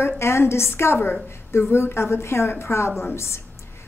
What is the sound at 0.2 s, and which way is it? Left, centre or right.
A woman's voice, left.